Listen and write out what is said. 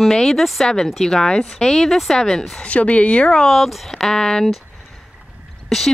May the 7th, you guys. May the 7th. She'll be a year old, and she